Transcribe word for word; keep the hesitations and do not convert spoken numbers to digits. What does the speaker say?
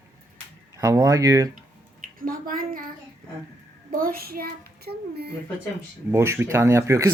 Havva Gül. Babaanne boş yaptın mı? Yapacağım şimdi. Boş bir tane yapıyor kız.